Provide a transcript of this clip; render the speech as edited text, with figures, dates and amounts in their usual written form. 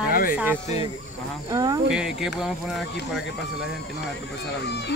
A ver, ajá. ¿Qué podemos poner aquí para que pase la gente y no vaya a tropezar a alguien?